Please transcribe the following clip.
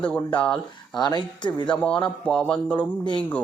கொண்டால் அனைத்து விதமான பாவங்களும் நீங்கும்.